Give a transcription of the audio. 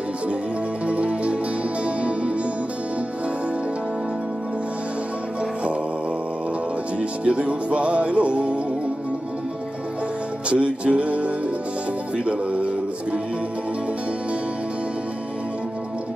Z nim. A dziś, kiedy już wajlą, czy gdzieś Fiddler's Green?